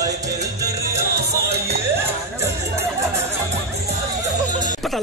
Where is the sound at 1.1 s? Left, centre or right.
Right.